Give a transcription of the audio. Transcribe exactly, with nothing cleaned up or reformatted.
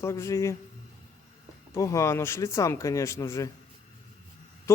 Так вже і погано. Шліцам, звісно, вже.